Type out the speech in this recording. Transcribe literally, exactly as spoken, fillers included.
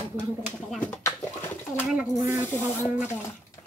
Unahin ko dito, kailangan. Kailangan maging matibay ang madera.